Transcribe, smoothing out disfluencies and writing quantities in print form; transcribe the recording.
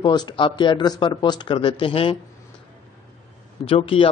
Post आपके address पर post कर देते हैं, जो कि।